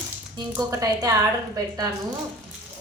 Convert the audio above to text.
ఇంకొకటి అయితే ఆర్డర్ పెట్టాను.